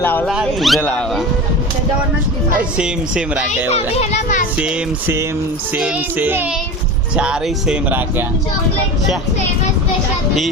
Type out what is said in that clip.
लावला आणि इथे लावला. सेम सेम राख्या आहे बघा. Same same same same, चारही सेम राख्या. श्या. ही.